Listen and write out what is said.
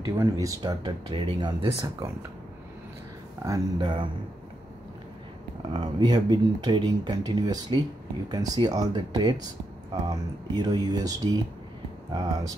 We started trading on this account, and we have been trading continuously. You can see all the trades, Euro USD,